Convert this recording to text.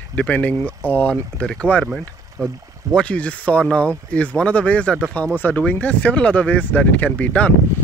depending on the requirement. What you just saw now is one of the ways that the farmers are doing. There are several other ways that it can be done.